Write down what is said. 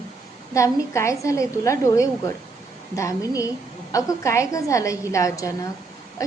दामिनी, काय झालंय तुला? डोळे उघड. दामिनी, अगं काय गं झालं हिला अचानक?